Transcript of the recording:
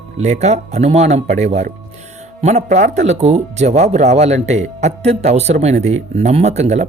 లేక అనుమానం పడేవారు. మన ప్రార్థనలకు జవాబు రావాలంటే అత్యంత అవసరమైనది నమ్మకం గల